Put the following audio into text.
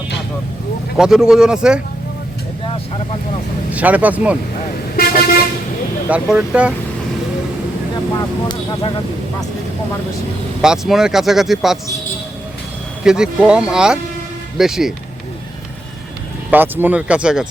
কতটুকু ওজন আছে? 5.5 মণ। আচ্ছা, তারপরেরটা? 5 মণের কাছাকাছি, 5 কেজি কম আর বেশি। 5 মণের কাছাকাছি, 5 কেজি কম আর বেশি, 5 মণের কাছাকাছি।